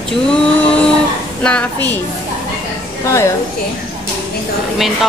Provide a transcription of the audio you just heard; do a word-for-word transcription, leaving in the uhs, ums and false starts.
Junafi. Oh ya. Oke. Mentor.